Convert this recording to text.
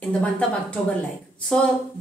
In the month of October like. So